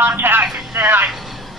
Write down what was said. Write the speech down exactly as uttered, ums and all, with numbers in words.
Contacts, and I.